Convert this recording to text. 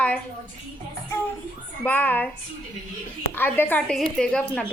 Bye bye. आद्या काठी घेते, गप ना.